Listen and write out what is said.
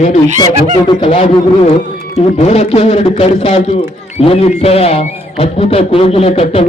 ಏನು ಇಂಥ ದೊಡ್ಡ ದೊಡ್ಡ ಕಲಾವಿದರು ಈ ಬೋರಕ್ಕೆ ಎರಡು ಕಡೆ ಸಾಲದು. ಏನು ಇಂಥ ಅದ್ಭುತ ಕೋಗಿಲೆ ಕಟ್ಟಲು.